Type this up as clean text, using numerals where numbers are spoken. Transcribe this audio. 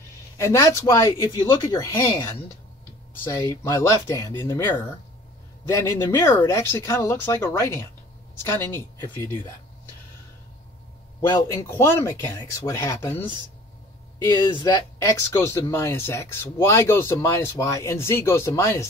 And that's why if you look at your hand, say my left hand in the mirror, then in the mirror it actually kind of looks like a right hand. It's kind of neat if you do that. Well, in quantum mechanics, what happens is that x goes to minus x, y goes to minus y, and z goes to minus